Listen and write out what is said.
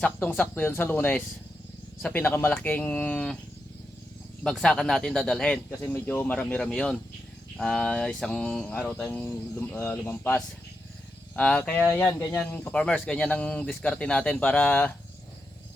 Saktong-sakto yun sa Lunes, sa pinakamalaking bagsakan natin dadalhin kasi medyo marami-rami yun. Isang araw tayong lumampas. Kaya yan, ganyan ka-farmers, ganyan ang diskarte natin para.